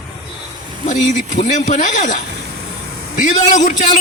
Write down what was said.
మరి ఇది పుణ్యం పనే కదా. బీదోళ్ళ గురించి.